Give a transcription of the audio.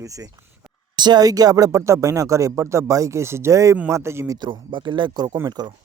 છે. પછી આવી ગયા આપણે પ્રતાપભાઈના ઘરે. પ્રતાપભાઈ કહે છે જય માતાજી મિત્રો. બાકી લાઈક કરો, કોમેન્ટ કરો.